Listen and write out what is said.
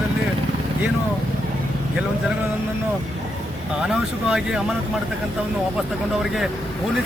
ಏನು ಕೆಲವೊಂದು ಜನಗಳನ್ನು ಅನಾವಶ್ಯಕವಾಗಿ ಅಮಾನತು ಮಾಡತಕ್ಕಂಥವನ್ನು ವಾಪಸ್ ತಗೊಂಡು ಅವರಿಗೆ ಪೊಲೀಸ್.